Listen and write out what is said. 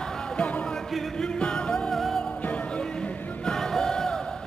I wanna give you my love.